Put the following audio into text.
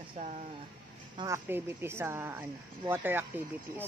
Sa mga activities sa ano, water activities.